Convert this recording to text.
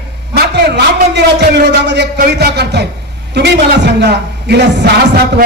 मात्र राम मंदिराच्या विरोधामध्ये कविता करतायत. तुम्ही मला सांगा, गेल्या 6-7.